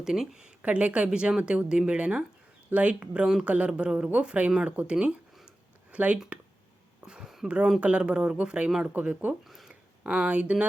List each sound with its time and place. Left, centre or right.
0.0 s speech: centre; by 3.7 s right
3.7 s speech: centre
7.0 s a sound: centre
7.4 s speech: right
9.4 s speech: centre
9.6 s speech: centre